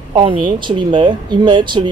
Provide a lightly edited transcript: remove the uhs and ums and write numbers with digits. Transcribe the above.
Oni, czyli my, i my, czyli